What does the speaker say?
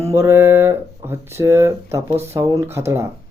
নম্বরে হচ্ছে তাপস সাউন্ড খাতড়া।